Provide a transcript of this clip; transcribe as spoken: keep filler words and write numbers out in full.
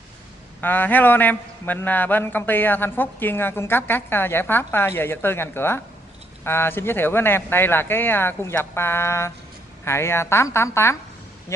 À, hello anh em, mình bên công ty Thanh Phúc chuyên cung cấp các giải pháp về vật tư ngành cửa. À, xin giới thiệu với anh em, đây là cái khuôn dập hệ tám tám tám.